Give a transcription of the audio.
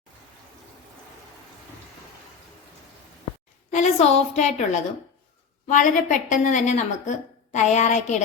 നല്ല സോഫ്റ്റ് ആയിട്ടുള്ളതും വളരെ പെട്ടെന്ന് തന്നെ നമുക്ക് തയ്യാറാക്കി.